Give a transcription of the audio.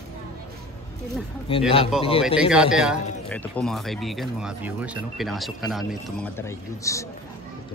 Yun na. Yun na po. Okay, thank you ate ha. Ito po mga kaibigan, mga viewers, ano, pinasok na namin itong mga dry goods.